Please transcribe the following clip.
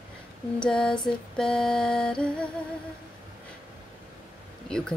Does it better. You can.